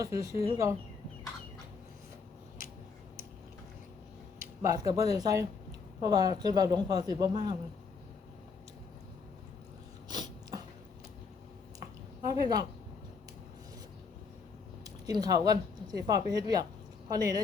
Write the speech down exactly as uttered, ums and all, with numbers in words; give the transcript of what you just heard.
สีสีคือเก่า บาทกับบ่ได้ใส่เพราะว่าคือว่าหลวงพ่อสิบ่มา เอาพี่น้อง กินข้าวกันสิฟ้าไปเฮ็ดเวียกพอนี่เด้อ